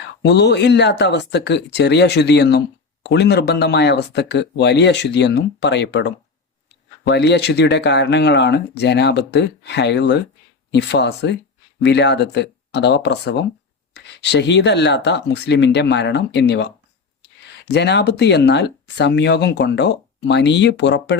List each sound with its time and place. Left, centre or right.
0.2 s speech: left